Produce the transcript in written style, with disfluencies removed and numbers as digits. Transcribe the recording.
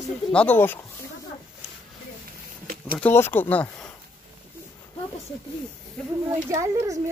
Надо ложку? Так ты ложку на. Папа, смотри. Я выбрала идеальный размер.